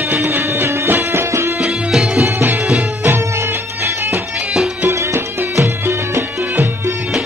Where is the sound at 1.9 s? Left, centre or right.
Centre.